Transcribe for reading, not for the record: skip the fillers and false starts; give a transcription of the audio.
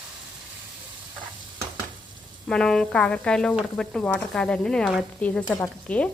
మనం కాకరకాయలో ఉడకబెట్టిన వాటర్ కాదండి, నేను అవన్నీ తీసేసే పక్కకి.